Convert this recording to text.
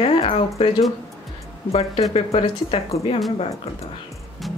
ଆଉ ଉପରେ ଯେଉଁ ବଟର ପେପର ଅଛି, ତାକୁ ବି ଆମେ ବାହାର କରିଦେବା।